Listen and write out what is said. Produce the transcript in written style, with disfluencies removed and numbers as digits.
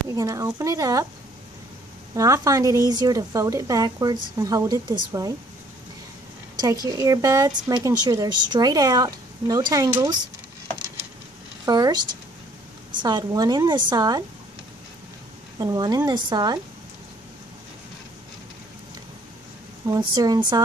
You're going to open it up, and I find it easier to fold it backwards and hold it this way. Take your earbuds, making sure they're straight out, no tangles. First, slide one in this side and one in this side. Once they're inside,